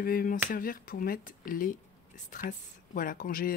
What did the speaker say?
Je vais m'en servir pour mettre les strass. Voilà, quand j'ai